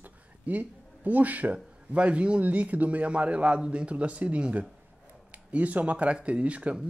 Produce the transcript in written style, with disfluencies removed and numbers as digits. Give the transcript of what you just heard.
E puxa, vai vir um líquido meio amarelado dentro da seringa. Isso é uma característica.